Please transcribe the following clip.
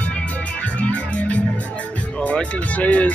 All I can say is